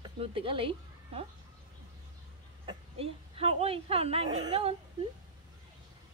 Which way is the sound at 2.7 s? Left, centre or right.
Right.